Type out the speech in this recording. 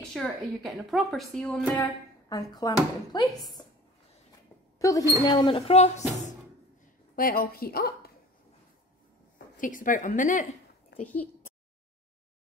Make sure you're getting a proper seal on there and clamp it in place. Pull the heating element across, let it all heat up. Takes about a minute to heat.